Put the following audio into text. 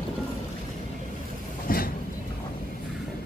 (no speech)